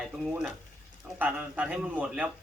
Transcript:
ตรงนู้นน่ะ ต้องตัดให้มันหมดแล้ว